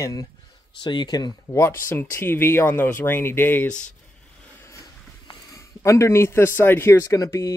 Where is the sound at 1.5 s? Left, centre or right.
Left.